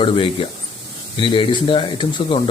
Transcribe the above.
ഉപയോഗിക്കുക. ഇനി ലേഡീസിന്റെ ഐറ്റംസൊക്കെ ഉണ്ട്.